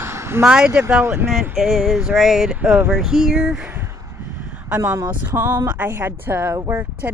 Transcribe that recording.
My development is right over here. I'm almost home. I had to work today.